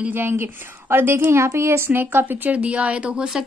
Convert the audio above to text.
जाएंगे। और देखिए यहाँ पे ये स्नेक का पिक्चर दिया है, तो हो सकता।